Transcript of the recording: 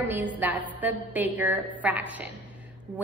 Means that's the bigger fraction.